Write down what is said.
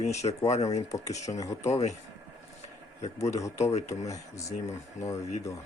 Інший акваріум, він поки що не готовий. Як буде готовий, то ми знімемо нове відео.